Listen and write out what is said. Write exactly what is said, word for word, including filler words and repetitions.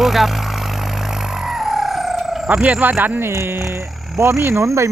ครับ ประเภทว่าดันนี่บ่มีหนุนใบ